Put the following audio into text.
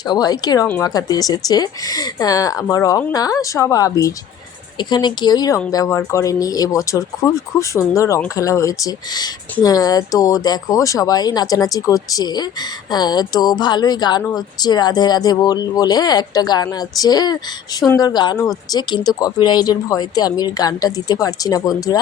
সবাইকে রং মাখাতে এসেছে। আমার রং না, সব আবির। এখানে কেউই রং ব্যবহার করেনি এবছর। খুব খুব সুন্দর রং খেলা হয়েছে। তো দেখো সবাই নাচানাচি করছে। তো ভালোই গান হচ্ছে, রাধে রাধে বল বলে একটা গান আছে, সুন্দর গান হচ্ছে, কিন্তু কপিরাইটের ভয়তে আমি গানটা দিতে পারছি না বন্ধুরা।